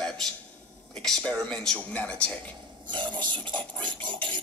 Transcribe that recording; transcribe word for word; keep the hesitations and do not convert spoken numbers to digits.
Labs. Experimental nanotech. Nanosuit upgrade located.